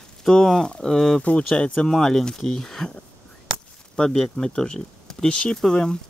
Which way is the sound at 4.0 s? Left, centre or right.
Centre.